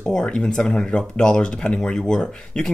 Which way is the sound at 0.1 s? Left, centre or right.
Centre.